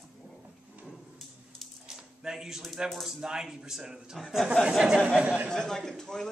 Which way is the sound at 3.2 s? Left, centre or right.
Centre.